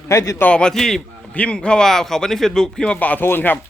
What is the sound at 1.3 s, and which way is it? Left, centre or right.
Speech, left.